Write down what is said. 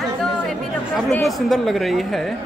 आप लोग बहुत सुंदर लग रही है।